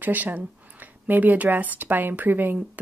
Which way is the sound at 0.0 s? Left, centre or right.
Right.